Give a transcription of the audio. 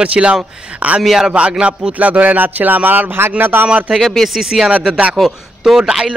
করছিলাম। আমি আর ভাগনা পুতলা ধরে নাচছিলাম, আর ভাগনা তো আমার থেকে বেশি সিয়ানা। দেখো তো।